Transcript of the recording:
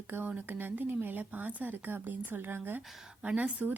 உனக்கு நந்தினி மேலே பாசம் இருக்கு அப்படின்னு சொல்கிறாங்க. ஆனால் சூர்யா.